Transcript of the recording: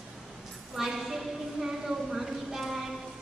Life-saving medal, money bag.